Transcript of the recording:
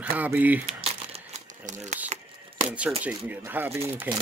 Hobby, and there's inserts that you can get in Hobby.